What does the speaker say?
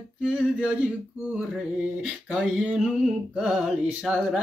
Que de allí corre, cae en un cáliz sagrado.